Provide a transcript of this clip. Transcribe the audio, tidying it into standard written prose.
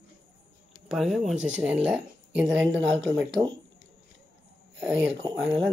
பாருங்கள், 169இல் இந்த 2 நாட்கள் மட்டும் இருக்கும். அதனால்.